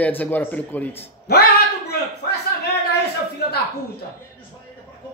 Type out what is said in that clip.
Guedes agora pelo Corinthians. Vai, Rato Branco, faz essa merda aí, seu filho da puta!